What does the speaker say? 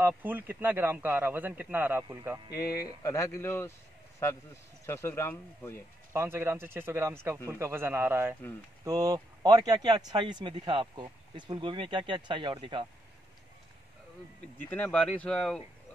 फूल कितना ग्राम का आ रहा, वजन कितना आ रहा फूल का? ये आधा किलो 600 ग्राम हो जाए। 500 ग्राम से 600 ग्राम इसका फूल का वजन आ रहा है। तो और क्या क्या अच्छाई इसमें दिखा आपको, इस फूल गोभी में क्या क्या अच्छाई और दिखा? जितना बारिश हुआ।